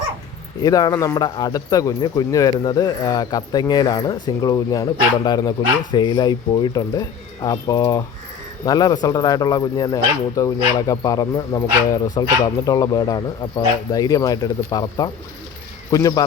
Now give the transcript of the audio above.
ഇതാണ് നമ്മുടെ അടുത്ത കുഞ്ഞ്. കുഞ്ഞ് വരുന്നത് കത്തങ്ങയിലാണ്. സിംഗിൾ കുഞ്ഞാണ്. കൂടെ ഉണ്ടായിരുന്ന കുഞ്ഞ് സെയിലായി പോയിട്ടുണ്ട്. അപ്പോൾ നല്ല റിസൾട്ടഡ് ആയിട്ടുള്ള കുഞ്ഞ് തന്നെയാണ്. മൂത്ത കുഞ്ഞുങ്ങളൊക്കെ പറന്ന് നമുക്ക് റിസൾട്ട് തന്നിട്ടുള്ള ബേർഡാണ്. അപ്പോൾ ധൈര്യമായിട്ടെടുത്ത് പറത്താം. കുഞ്ഞ്.